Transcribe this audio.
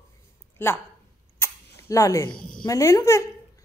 ला ला ले लो, मैं ले लूँ फिर?